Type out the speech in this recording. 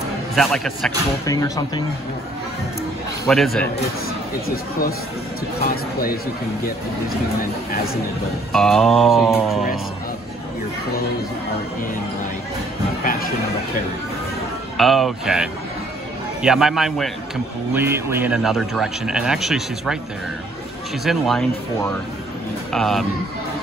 Is that like a sexual thing or something? What is it? It's as close to cosplay as you can get to Disneyland as an adult. Oh. So you dress up, your clothes are in like the fashion of a character. Okay. Yeah, my mind went completely in another direction. And actually, she's right there. She's in line for